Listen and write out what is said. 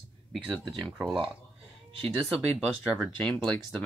because of the Jim Crow laws. She disobeyed bus driver James Blake's demand.